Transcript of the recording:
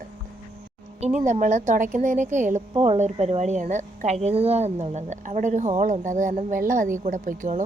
ഇനി നമ്മൾ തുടയ്ക്കുന്നതിനൊക്കെ എളുപ്പമുള്ളൊരു പരിപാടിയാണ് കഴുകുക എന്നുള്ളത്. അവിടെ ഒരു ഹോളുണ്ട്, അത് കാരണം വെള്ളം അതിൽ കൂടെ പൊയ്ക്കോളും.